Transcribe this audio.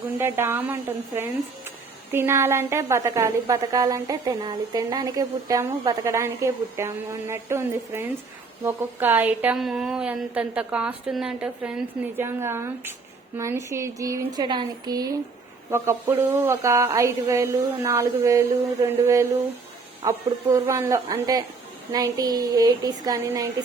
గుండె డామ్ అంటుంది ఫ్రెండ్స్. తినాలంటే బతకాలి, బతకాలంటే తినాలి, తినడానికే పుట్టాము, బతకడానికే పుట్టాము అన్నట్టు ఉంది ఫ్రెండ్స్. ఒక్కొక్క ఐటము ఎంతెంత కాస్ట్ ఉందంటే ఫ్రెండ్స్, నిజంగా మనిషి జీవించడానికి ఒకప్పుడు ఒక 5,000, 4,000, 2,000 అప్పుడు పూర్వంలో అంటే 90 80s కానీ 90.